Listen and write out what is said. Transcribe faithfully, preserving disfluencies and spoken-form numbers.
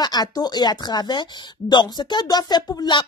À tort et à travers. Donc, ce qu'elle doit faire pour la,